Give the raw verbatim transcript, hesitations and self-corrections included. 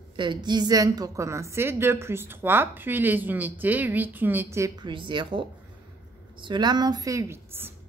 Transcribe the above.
Euh, dizaines pour commencer, deux plus trois, puis les unités, huit unités plus zéro. Cela m'en fait huit.